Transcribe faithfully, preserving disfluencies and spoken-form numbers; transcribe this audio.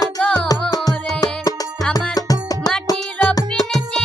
গরে আমার মাটির।